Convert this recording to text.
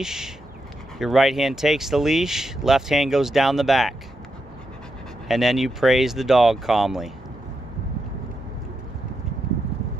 Your right hand takes the leash, left hand goes down the back. And then you praise the dog calmly.